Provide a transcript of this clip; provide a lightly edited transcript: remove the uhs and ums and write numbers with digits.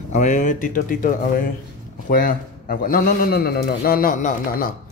A ver, Tito, Tito, a ver, afuera, afuera. No, no, no, no, no, no, no, no, no, no, no, no.